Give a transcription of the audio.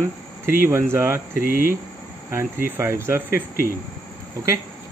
3 ones are 3 and 3 fives are 15. Okay.